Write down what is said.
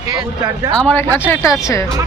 আমার কাছে একটা আছে।